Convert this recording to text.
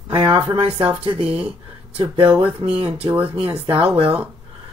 I offer myself to thee, to build with me and do with me as thou wilt.